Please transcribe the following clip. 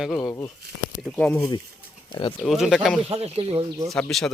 গো বাবু, একটু কম হবে। ওজনটা কেমন? 27 কেজি হবে। 26।